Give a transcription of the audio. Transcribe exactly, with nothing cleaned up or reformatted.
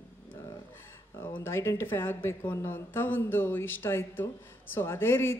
ಒಂದು ಐಡೆಂಟಿಫೈ ಆಗಬೇಕು ಅನ್ನೋಂಥ ಒಂದು ಇಷ್ಟ ಇತ್ತು. ಸೊ ಅದೇ ರೀತಿ.